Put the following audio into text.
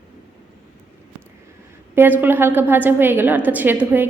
পেঁয়াজগুলো হালকা ভাজা হয়ে গেলে, অর্থাৎ সেদ্ধ হয়ে